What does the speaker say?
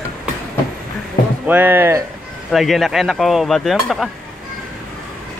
Weh, lagi enak-enak kok batu yang tok ah.